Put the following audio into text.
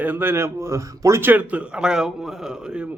എന്താ പൊളിച്ചെഴുത്ത്.